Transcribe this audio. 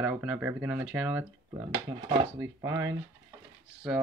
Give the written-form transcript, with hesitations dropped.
Open up everything on the channel that we can possibly find. So.